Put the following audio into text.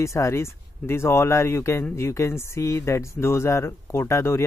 Sarees. These all are, you can see that those are Kota Doria.